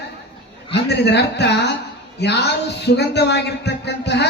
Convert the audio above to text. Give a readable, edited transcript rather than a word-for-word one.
ಅಂದ್ರೆ ಇದರ ಅರ್ಥ ಯಾರು ಸುಗಂಧವಾಗಿರ್ತಕ್ಕಂತಹ.